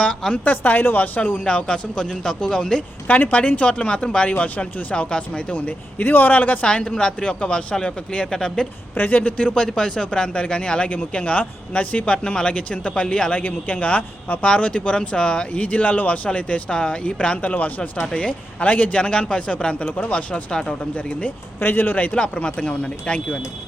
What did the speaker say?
అంత స్థాయిలో వర్షాలు ఉండే అవకాశం కొంచెం తక్కువగా ఉంది. కానీ పడిన చోట్ల మాత్రం భారీ వర్షాలు చూసే అవకాశం అయితే ఉంది. ఇది ఓవరాల్గా సాయంత్రం రాత్రి యొక్క వర్షాల యొక్క clear cut update. Present Tirupati పరిసర ప్రాంతాలు కానీ, అలాగే ముఖ్యంగా నర్సీపట్నం, అలాగే చింతపల్లి, అలాగే ముఖ్యంగా పార్వతీపురం ఈ జిల్లాల్లో వర్షాలు అయితే ఈ ప్రాంతాల్లో వర్షాలు స్టార్ట్ అయ్యాయి. అలాగే జనగాం పరిసర ప్రాంతాల్లో కూడా వర్షాలు స్టార్ట్ అవడం జరిగింది. ప్రజలు, రైతులు అప్రమత్తంగా ఉండండి. Thank you అండి.